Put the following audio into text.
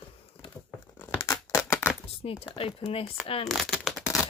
Just need to open this and